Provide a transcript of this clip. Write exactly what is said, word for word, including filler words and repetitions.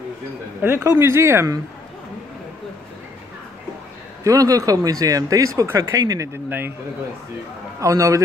Museum then. Is it called museum? Do you want to go to Coke Museum? They used to put cocaine in it, didn't they? You wanna go and see? Oh no,